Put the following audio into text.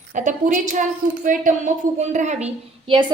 आता पुरी छान खूप वेळ टम्म फुगून राहावी. यासाठी.